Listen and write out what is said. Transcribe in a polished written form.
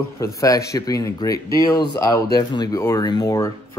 For the fast shipping and great deals. I will definitely be ordering more.